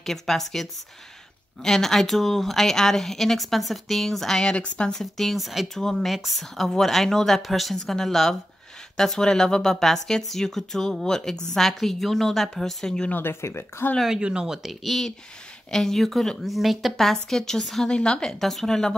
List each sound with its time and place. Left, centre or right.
0.0 s a woman's voice: centre
4.9 s a woman's voice: centre
13.1 s speech: left
14.0 s a woman's voice: centre
18.4 s speech: centre